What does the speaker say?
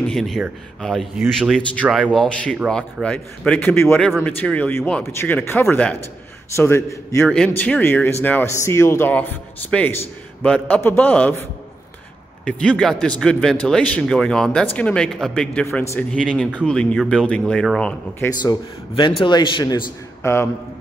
In here. Usually it's drywall, sheetrock, right? But it can be whatever material you want, but you're going to cover that so that your interior is now a sealed off space. But up above, if you've got this good ventilation going on, that's going to make a big difference in heating and cooling your building later on. Okay, so ventilation is